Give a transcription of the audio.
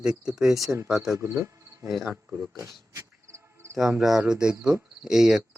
দেখতে পেয়েছেন পাতাগুলো এই 8 প্রকার। তো আমরা আরো দেখব এই এক।